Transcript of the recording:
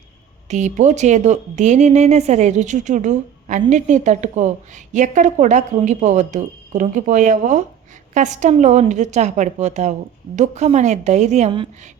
తీపో చేదో దేనినైనా సరే రుచి చూడు, అన్నిటినీ తట్టుకో. ఎక్కడ కూడా కృంగిపోవద్దు. కృంగిపోయావో కష్టంలో నిరుత్సాహపడిపోతావు. దుఃఖం అనే ధైర్యం.